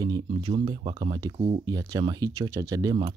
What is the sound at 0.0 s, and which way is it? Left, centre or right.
Speech, centre.